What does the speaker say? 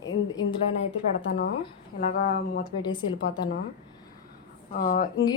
ఇందులోనైతే పెడతాను. ఇలాగా మూత పెట్టేసి వెళ్ళిపోతాను. ఇంక.